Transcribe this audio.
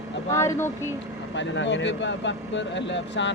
ആര് നോക്കി? പലരും നോക്കി. അക്ബർ അല്ല.